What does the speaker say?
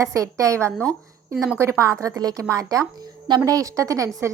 സെറ്റായി വന്നു. ഇനി നമുക്കൊരു പാത്രത്തിലേക്ക് മാറ്റാം. നമ്മുടെ ഇഷ്ടത്തിനനുസരിച്ച്.